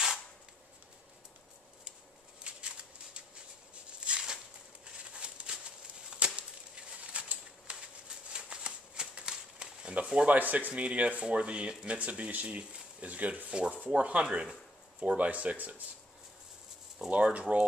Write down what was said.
And the 4x6 media for the Mitsubishi is good for 400 4x6s. The large roll